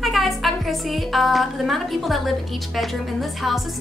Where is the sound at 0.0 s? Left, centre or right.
Centre.